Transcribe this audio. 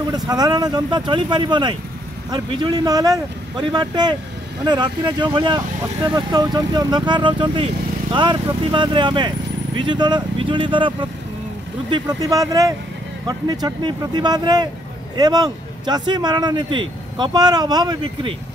ଗୋଟେ ସାଧାରଣ ଜନତା ଚଳିପାରିବ ନାହିଁ। ଆର୍ ବିଜୁଳି ନହେଲେ ପରିବାରଟେ ମାନେ ରାତିରେ ଯେଉଁ ଭଳିଆ ଅସ୍ତବ୍ୟସ୍ତ ହେଉଛନ୍ତି, ଅନ୍ଧକାର ରହୁଛନ୍ତି, ତାର ପ୍ରତିବାଦରେ ଆମେ ବିଜୁଳି ଦର ବୃଦ୍ଧି ପ୍ରତିବାଦରେ, କଟନୀ ଛଟନୀ ପ୍ରତିବାଦରେ ଏବଂ ଚାଷୀ ମାରଣ ନୀତି, କପାର ଅଭାବ ବିକ୍ରି।